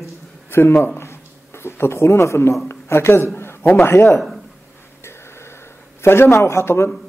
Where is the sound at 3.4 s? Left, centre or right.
Left.